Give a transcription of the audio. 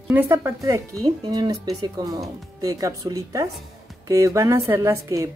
En esta parte de aquí tiene una especie como de capsulitas que van a ser las que